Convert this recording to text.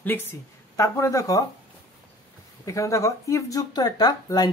লিখছি। তারপরে দেখো এখানে দেখো ইফ যুক্ত একটা লাইন।